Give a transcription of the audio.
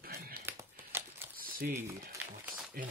See what's in.